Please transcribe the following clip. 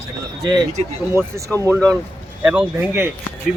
যে মস্তিষ্ক মুন্ডন এবং ভেঙে।